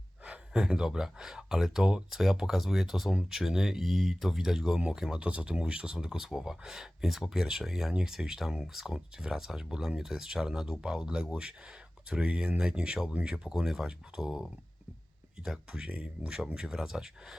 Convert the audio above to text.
Dobra, ale to, co ja pokazuję, to są czyny i to widać gołym okiem, a to, co ty mówisz, to są tylko słowa. Więc po pierwsze, ja nie chcę iść tam, skąd ty wracasz, bo dla mnie to jest czarna dupa, odległość, której nawet nie chciałoby mi się pokonywać, bo to i tak później musiałbym się wracać.